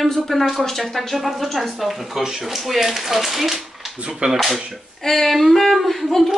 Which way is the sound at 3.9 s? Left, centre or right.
Right.